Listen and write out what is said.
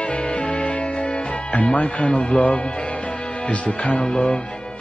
And my kind of love is the kind of love.